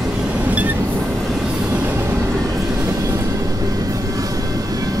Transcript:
(no speech)